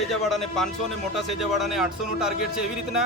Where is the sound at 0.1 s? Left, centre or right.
Centre.